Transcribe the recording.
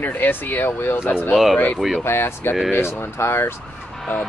SEL wheels. That's an upgrade from the past. Got the Michelin tires.